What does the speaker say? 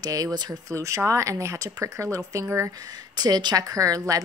Day was her flu shot, and they had to prick her little finger to check her lead.